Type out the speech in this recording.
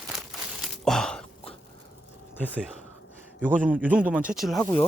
와, 됐어요. 요 정도만 채취를 하고요.